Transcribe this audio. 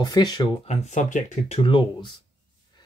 Official and subjected to laws.